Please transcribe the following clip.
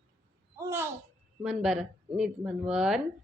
नाही. म्हण बरं, नीट म्हण. वन.